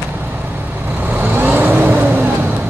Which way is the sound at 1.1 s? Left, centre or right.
Right.